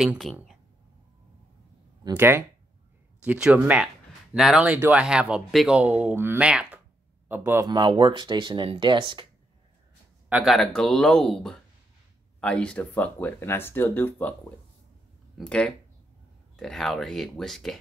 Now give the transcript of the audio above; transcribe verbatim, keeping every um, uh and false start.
Thinking. Okay? Get you a map. Not only do I have a big old map above my workstation and desk, I got a globe I used to fuck with, and I still do fuck with. Okay? That Howler Head whiskey.